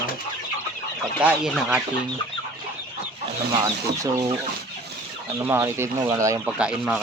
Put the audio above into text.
Pagkain ng ating ano, mga kanative. So ano, mga kanative, no, wala na tayong pagkain, mga.